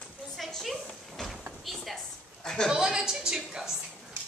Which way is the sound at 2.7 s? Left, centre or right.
Centre.